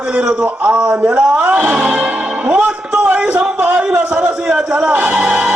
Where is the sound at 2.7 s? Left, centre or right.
Centre.